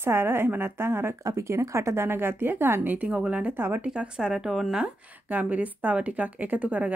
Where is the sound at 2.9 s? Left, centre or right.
Right.